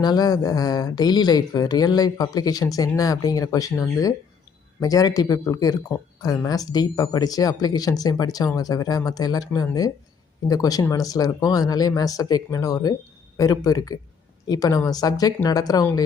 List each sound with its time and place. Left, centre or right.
0.0 s speech: centre